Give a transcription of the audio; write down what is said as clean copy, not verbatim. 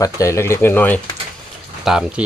ปัจจัยเล็กๆน้อยๆตามที่